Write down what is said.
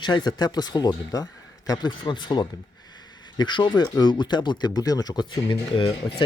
Тепле з холодним, да? Теплий фронт з холодним. Якщо ви утеплите будиночок, оцей.